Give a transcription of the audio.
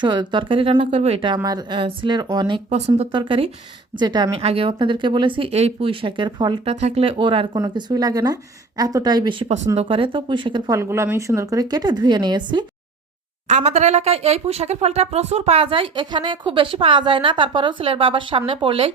তরকারি রান্না করবো। এটা আমার ছেলের অনেক পছন্দের তরকারি, যেটা আমি আগেও আপনাদেরকে বলেছি। এই পুঁই শাকের ফলটা থাকলে ওর আর কোনো কিছুই লাগে না, এতটাই বেশি পছন্দ করে। তো পুঁই শাকের ফলগুলো আমি সুন্দর করে কেটে ধুয়ে নিয়েছি। আমাদের এলাকায় এই পুঁই শাকের ফলটা প্রচুর পাওয়া যায়, এখানে খুব বেশি পাওয়া যায় না। তারপরেও ছেলের বাবার সামনে পড়লেই